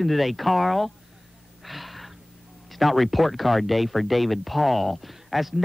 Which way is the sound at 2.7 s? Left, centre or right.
Centre.